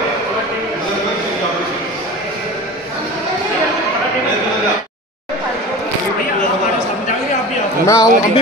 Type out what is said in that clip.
मैं आऊँ अभी।